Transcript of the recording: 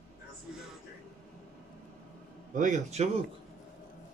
Bana gel çabuk.